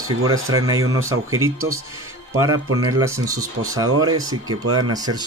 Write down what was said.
Figuras traen ahí unos agujeritos para ponerlas en sus posadores y que puedan hacer.